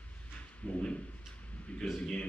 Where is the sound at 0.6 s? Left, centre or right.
Left.